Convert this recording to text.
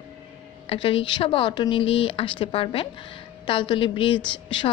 একটা রিক্সা বা অটো নিলেই আসতে পারবেন। তালতলী ব্রিজ।